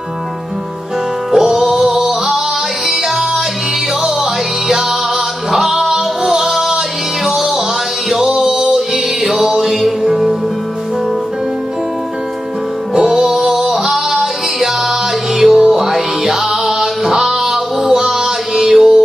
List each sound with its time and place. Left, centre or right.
1.3 s music: centre
12.9 s music: centre